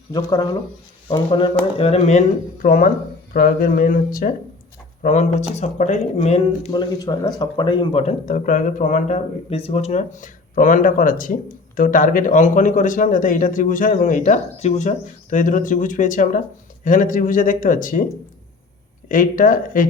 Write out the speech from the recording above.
যোগ করা হলো অঙ্কনের পরে। এবারে মেন প্রমাণ, প্রয়োগের মেন হচ্ছে প্রমাণ করছি। সবকটাই মেন বলে কিছু হয় না, সবকটাই ইম্পর্টেন্ট, তবে প্রয়োগের প্রমাণটা বেশি কঠিন হয়। প্রমাণটা করাচ্ছি। তো টার্গেট অঙ্কনই করেছিলাম যাতে এইটা ত্রিভুজ হয় এবং এইটা ত্রিভুজ হয়। তো এই দুটো ত্রিভুজ পেয়েছি আমরা। এখানে ত্রিভুজে দেখতে পাচ্ছি এইটা।